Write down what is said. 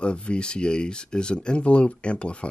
Of VCAs is an envelope amplifier.